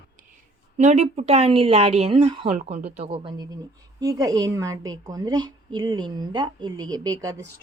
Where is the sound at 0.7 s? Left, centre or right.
Right.